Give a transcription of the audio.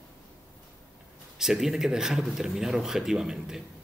Se tiene que dejar determinar objetivamente.